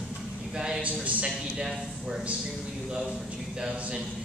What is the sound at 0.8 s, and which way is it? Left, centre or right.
Speech, right.